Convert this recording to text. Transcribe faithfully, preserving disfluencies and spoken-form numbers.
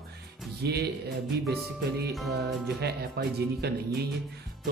ये भी बेसिकली जो है एपाई जीनी का नहीं है ये। तो।